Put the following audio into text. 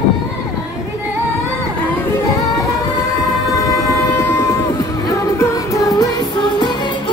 I'll be there, I'll be there.